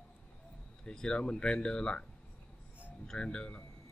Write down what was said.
Thì khi đó mình render lại, mình render lại.